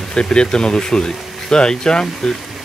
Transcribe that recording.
Ăsta e prietenul lui Suzy. Stă aici.